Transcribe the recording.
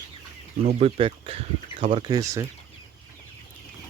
90 pack খাবার খেয়েছে।